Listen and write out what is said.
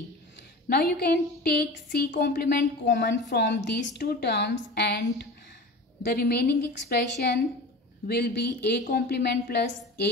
Now you can take C complement common from these two terms and the remaining expression will be A complement plus A.